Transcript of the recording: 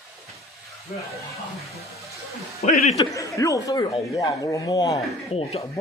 Wih, itu. Yo, sorry. Awang, rumah. Oh, cak.